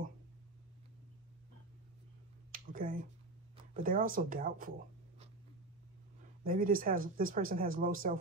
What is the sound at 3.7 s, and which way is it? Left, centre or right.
Speech, right.